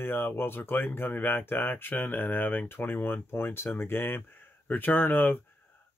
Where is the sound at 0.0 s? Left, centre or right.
Left.